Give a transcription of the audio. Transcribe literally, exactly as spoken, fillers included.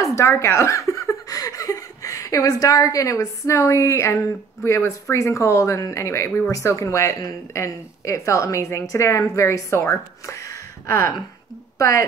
Dark out. It was dark and it was snowy and we, it was freezing cold, and anyway, we were soaking wet and, and it felt amazing. Today I'm very sore. Um, but